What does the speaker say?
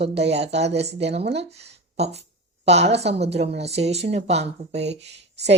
శుద్ధ ఏకాదశి దినమున పాల సముద్రమున శేషుని పాన్పుపై.